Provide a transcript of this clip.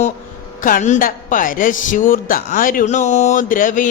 കണ്ട പരശൂർദാരുണോ.